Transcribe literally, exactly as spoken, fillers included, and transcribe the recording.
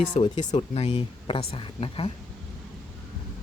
ที่สวยที่สุดในปราสาทนะคะ